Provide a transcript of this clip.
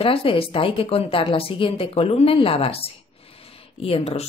Tras de esta hay que contar la siguiente columna en la base y en